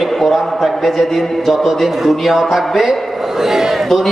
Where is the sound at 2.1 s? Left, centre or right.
Centre.